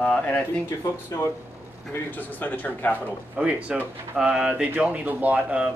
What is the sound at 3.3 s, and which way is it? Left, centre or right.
Speech, centre.